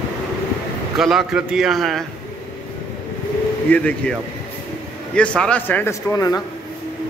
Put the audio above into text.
कलाकृतियां हैं। ये देखिए आप, ये सारा सैंड स्टोन है ना।